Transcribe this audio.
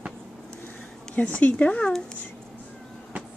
Yes, he does.